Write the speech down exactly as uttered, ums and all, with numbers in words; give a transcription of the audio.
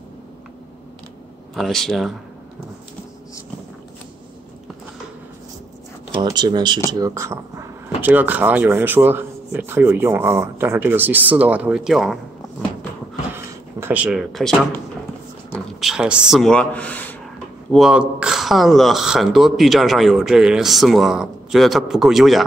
马来西亚。好，这边是这个卡，这个卡有人说也特有用啊，但是这个一撕的话它会掉啊。嗯，我们开始开箱，嗯，拆撕膜。我看了很多 B 站上有这个人撕膜，觉得它不够优雅。